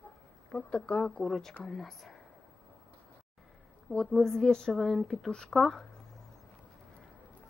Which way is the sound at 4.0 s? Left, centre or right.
Centre.